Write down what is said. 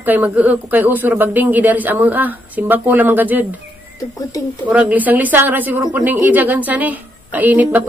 Kay mag ko kay usor bagdinggi dari sa amoa. Simbako lamang gajud. Tukuting to. Murag lisang-lisang ra siguro pud ning ija gansa ni. Kainit ba?